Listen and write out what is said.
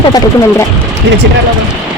போட்டிருக்குன்னு நினைக்கிறேன்.